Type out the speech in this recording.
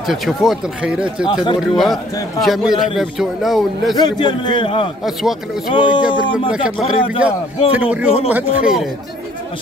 تشوفوا هاد الخيرات تنوريوها جميع الحباب تاعنا والناس اللي مولفين أسواق الاسبوعية بالمملكة المغربية، تنوريوهم هاد الخيرات.